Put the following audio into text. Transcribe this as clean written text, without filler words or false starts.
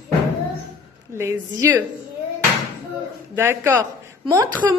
Les yeux. D'accord. Montre.